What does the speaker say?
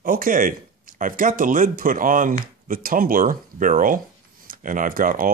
Okay, I've got the lid put on the tumbler barrel, and I've got all